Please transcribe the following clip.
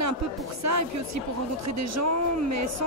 Un peu pour ça et puis aussi pour rencontrer des gens, mais sans